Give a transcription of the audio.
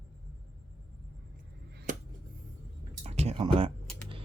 โอเค ออกมาแล้ว